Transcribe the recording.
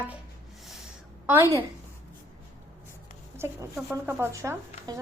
Aynı. Bir tek mikrofonu kapalı şu an. O yüzden.